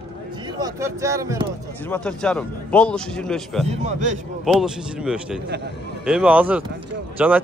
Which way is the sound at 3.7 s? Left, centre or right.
Centre.